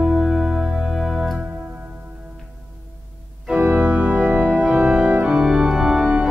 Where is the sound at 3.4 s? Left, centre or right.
Right.